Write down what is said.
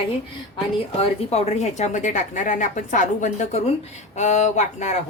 आहे आणि अर्धी पावडर ह्याच्यामध्ये टाकणार आणि आपण चालू बंद करून वाटणार आहोत.